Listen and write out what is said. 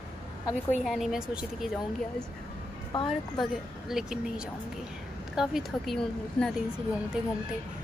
अभी कोई है नहीं, मैं सोची थी कि जाऊंगी आज पार्क वगैरह, लेकिन नहीं जाऊंगी। काफ़ी थकी हूँ उतना दिन से घूमते घूमते।